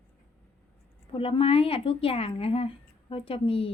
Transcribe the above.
ผลไม้อะทุกอย่างนะคะเขาจะมี